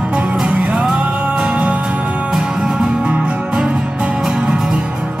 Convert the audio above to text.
We're young.